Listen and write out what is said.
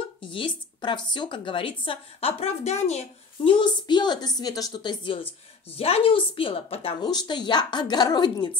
Есть про все, как говорится, оправдание. Не успела ты, Света, что-то сделать. Я не успела, потому что я огородница.